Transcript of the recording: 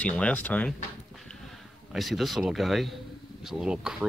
Seen last time. I see this little guy. He's a little crow.